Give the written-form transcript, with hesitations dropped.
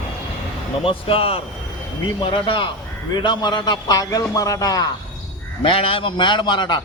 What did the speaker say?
नमस्कार, मी मराठा, वेडा मराठा, पागल मराठा, मॅड आहे मॅड मराठा.